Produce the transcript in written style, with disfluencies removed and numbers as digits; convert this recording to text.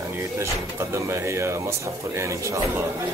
يعني تنجم تقدمها هي مصحف قرآني إن شاء الله.